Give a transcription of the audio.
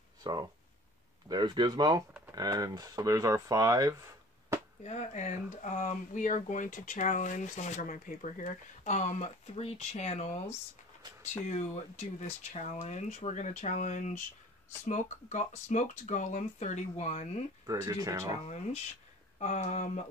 So there's Gizmo, and so there's our five. Yeah, and we are going to challenge, let me grab my paper here, three channels to do this challenge. We're going to challenge Smoked Golem 31 to do the challenge.